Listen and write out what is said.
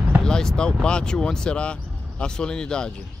E lá está o pátio onde será a solenidade.